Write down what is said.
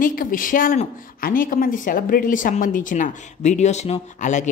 అనేక విషయాలను, అనేక మంది సెలబ్రిటీలకు సంబంధించిన వీడియోస్ను అలాగే.